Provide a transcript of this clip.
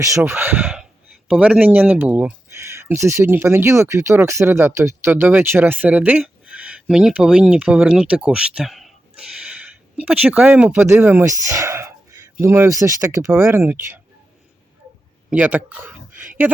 Прийшов. Повернення не було. Ну, це сьогодні понеділок, вівторок, середа. Тобто до вечора середи мені повинні повернути кошти. Ну, почекаємо, подивимось. Думаю, все ж таки повернуть. Я так.